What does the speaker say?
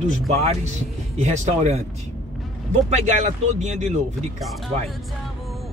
Dos bares e restaurantes. Vou pegar ela todinha de novo, de carro, vai.